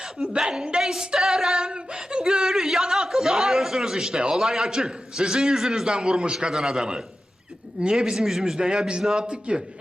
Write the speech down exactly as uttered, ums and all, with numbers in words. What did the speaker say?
Ben de isterim gül yanaklar. Görüyorsunuz işte, olay açık. Sizin yüzünüzden vurmuş kadın adamı. Niye bizim yüzümüzden ya? Biz ne yaptık ki?